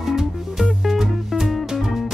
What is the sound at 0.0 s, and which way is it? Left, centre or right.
Music, centre.